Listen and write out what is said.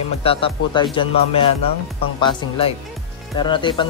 Magtatap po tayo dyan mamaya ng pang-passing light. Pero natipan.